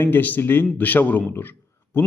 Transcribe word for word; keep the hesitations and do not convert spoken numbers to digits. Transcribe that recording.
Geçliliğin dışavurumudur.